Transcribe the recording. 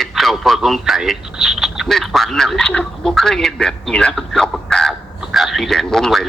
79 พ่อสงสัย ในฝันน่ะ บ่เคยเฮ็ดแบบนี้นะ เพิ่นคือเอาปากกาสีแดงวงไว้